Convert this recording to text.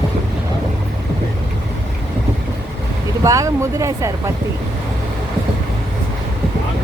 ఇది బాగా ముదిరేశారు పత్తి.